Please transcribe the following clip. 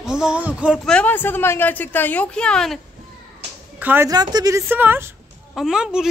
Allah Allah, korkmaya başladım ben gerçekten. Yok yani. Kaydırakta birisi var. Ama bu.